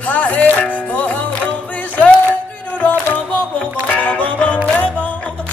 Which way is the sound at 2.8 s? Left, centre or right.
Left.